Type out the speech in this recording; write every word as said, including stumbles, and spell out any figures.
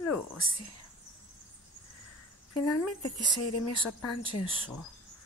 Lucy, finalmente ti sei rimesso a pancia in su.